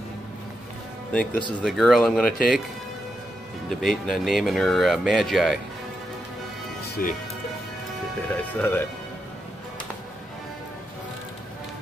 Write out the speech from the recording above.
I think this is the girl I'm going to take. I'm debating on naming her Magi. Let's see. I saw that.